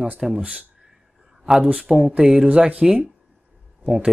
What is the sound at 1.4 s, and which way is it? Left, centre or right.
Speech, centre.